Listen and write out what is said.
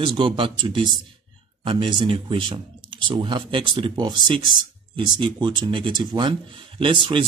Let's go back to this amazing equation. So we have x to the power of 6 is equal to negative 1. Let's raise